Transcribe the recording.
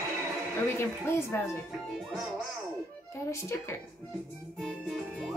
Where we can play as Bowser. Got a sticker.